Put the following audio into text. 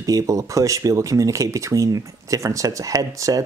Be able to push, be able to communicate between different sets of headsets.